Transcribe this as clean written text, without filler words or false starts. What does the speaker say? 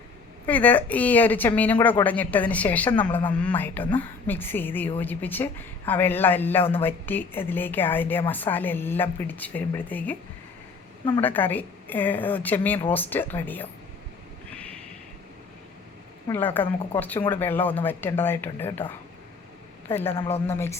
അപ്പോൾ ഇത് ഈ ഒരു ചെമ്മീനും കൂടെ കുടഞ്ഞിട്ടതിന് ശേഷം നമ്മൾ നന്നായിട്ടൊന്ന് മിക്സ് ചെയ്ത് യോജിപ്പിച്ച് ആ വെള്ളമെല്ലാം ഒന്ന് വറ്റി അതിലേക്ക് അതിന്റെ മസാലയെല്ലാം പിടിച്ച് വരുമ്പോഴത്തേക്ക് നമ്മുടെ കറി ചെമ്മീൻ റോസ്റ്റ് റെഡിയാവും. വെള്ളമൊക്കെ നമുക്ക് കുറച്ചും കൂടി വെള്ളം ഒന്ന് വറ്റേണ്ടതായിട്ടുണ്ട് കേട്ടോ. അപ്പോൾ എല്ലാം നമ്മളൊന്ന് മിക്സ്.